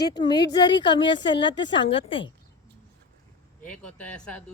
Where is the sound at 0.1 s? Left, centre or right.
Centre.